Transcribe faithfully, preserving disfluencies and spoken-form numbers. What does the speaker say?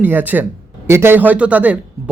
নিয়েছেন। এটাই হয়তো তাদের।